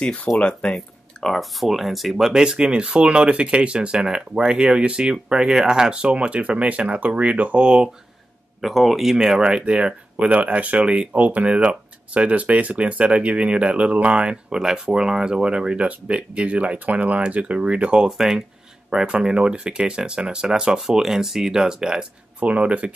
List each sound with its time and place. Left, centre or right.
0.0 s speech: left
0.7 s speech: centre
8.5 s speech: centre; by 18.0 s right
18.0 s speech: centre
22.4 s speech: right